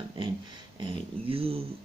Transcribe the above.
And you.